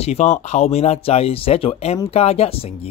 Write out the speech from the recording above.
次方，後面啦就係寫做 m 加1乘以。